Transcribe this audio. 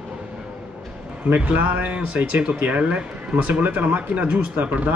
McLaren 600 TL, ma se volete la macchina giusta per dare